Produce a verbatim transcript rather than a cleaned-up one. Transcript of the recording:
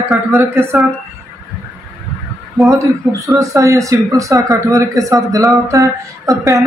Cutwork के साथ। बहुत ही खूबसूरत सा ये सिंपल सा कटवर्क के साथ गला होता है और पहन।